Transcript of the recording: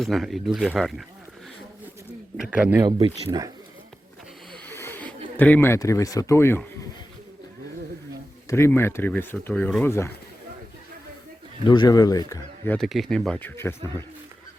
І дуже гарна. Така необична. 3 метри висотою. 3 метри висотою роза. Дуже велика. Я таких не бачу, чесно говоря.